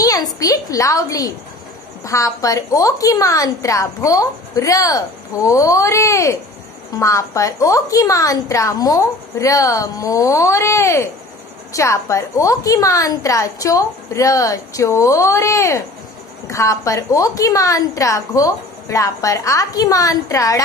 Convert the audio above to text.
And speak loudly. भा पर ओ की मात्रा भो र भोर। मा पर ओ की मात्रा मो र मोर। चा पर ओ की मात्रा चो र चोर। घा पर ओ की मात्रा घो, ड़ा पर आ की मात्रा।